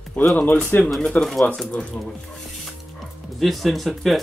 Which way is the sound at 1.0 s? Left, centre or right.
Centre.